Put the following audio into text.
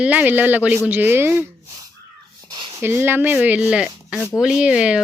எல்லாம் வெள்ளை வெள்ளை கோழி குஞ்சு, எல்லாமே வெள்ளை. அந்த கோழியே.